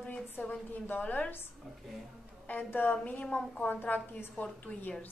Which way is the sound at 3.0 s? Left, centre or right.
Left.